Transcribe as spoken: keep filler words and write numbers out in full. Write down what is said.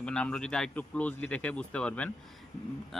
আমরা যদি আরেকটু ক্লোজলি দেখে বুঝতে পারবেন।